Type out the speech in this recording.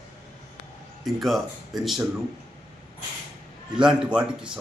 ఇంకా పెన్షన్లు ఇలాంటి వాటికి.